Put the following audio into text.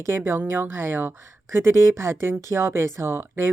명령하여 그들이 받은 기업에서.